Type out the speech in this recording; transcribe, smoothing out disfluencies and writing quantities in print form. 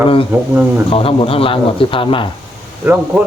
61 61 เขาทั้งบนทั้งล่างงวดที่ผ่านมา ลางคน